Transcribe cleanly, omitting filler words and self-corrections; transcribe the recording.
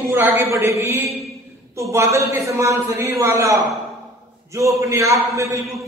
दूर आगे बढ़ेगी तो बादल के समान शरीर वाला, जो अपने आप में बिल्कुल।